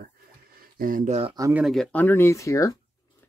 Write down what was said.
And I'm going to get underneath here.